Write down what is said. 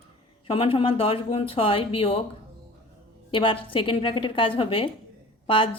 সমান সমান 10 গুণ 6 বিয়োগ, এবার সেকেন্ড ব্র্যাকেটের কাজ হবে 5।